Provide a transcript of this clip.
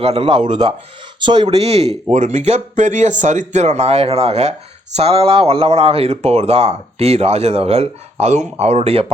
காட்டலாம் அவரு தான். ஸோ இப்படி ஒரு மிகப்பெரிய சரித்திர நாயகனாக சகலா வல்லவனாக இருப்பவர் தான் டி ராஜேந்தர் அவர்கள். அதுவும் அவருடைய